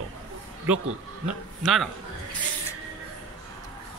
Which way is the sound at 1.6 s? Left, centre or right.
Centre.